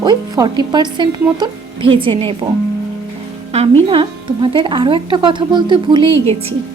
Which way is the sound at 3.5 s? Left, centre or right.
Right.